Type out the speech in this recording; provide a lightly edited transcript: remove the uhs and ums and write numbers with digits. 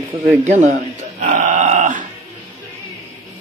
På ryggen där inte. Ah.